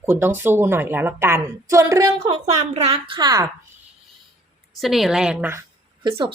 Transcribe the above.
คุณต้องสู้หน่อยแล้วละกัน ส่วนเรื่องของความรักค่ะ เสน่ห์แรงนะพฤษภ